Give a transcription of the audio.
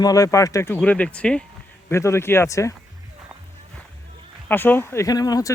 হিমালয় পার্কটা একটু ঘুরে দেখছি ভেতরে কি আছে। আসো, এখানে মনে হচ্ছে।